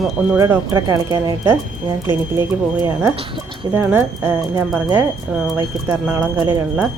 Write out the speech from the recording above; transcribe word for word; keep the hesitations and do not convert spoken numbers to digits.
ഒന്നുകൂടെ ഡോക്ടറെ കാണിക്കാനായിട്ട് ഞാൻ ക്ലിനിക്കിലേക്ക് പോവുകയാണ്. ഇതാണ് ഞാൻ പറഞ്ഞ വൈക്കത്ത് എറണാകുളം കവലയിലുള്ള.